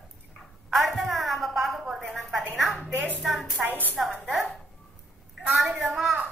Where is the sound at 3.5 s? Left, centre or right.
Right.